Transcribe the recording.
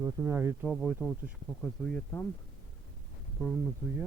Zobaczymy jak jutro, bo jutro coś pokazuje tam. Prognozuje.